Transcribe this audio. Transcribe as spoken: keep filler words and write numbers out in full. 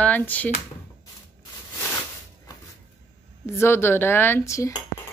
Desodorante.